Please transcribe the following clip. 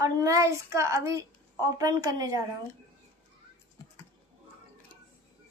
और मैं इसका अभी ओपन करने जा रहा हूँ।